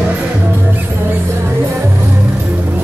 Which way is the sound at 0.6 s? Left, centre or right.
Right.